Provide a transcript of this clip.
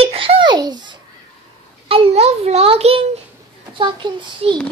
Because I love vlogging, so I can see.